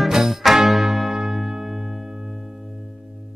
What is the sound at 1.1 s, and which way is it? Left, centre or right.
Music, centre.